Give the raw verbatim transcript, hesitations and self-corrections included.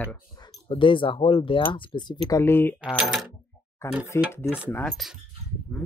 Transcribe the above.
So there is a hole there specifically uh, can fit this nut.